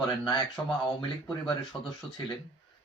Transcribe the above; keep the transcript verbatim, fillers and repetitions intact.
করেন না, একসময় আওয়ামী লীগ পরিবারের সদস্য ছিলেন।